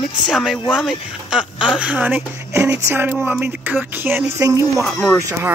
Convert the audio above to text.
Tell me, want me, honey. Anytime you want me to cook you anything you want, Marisha.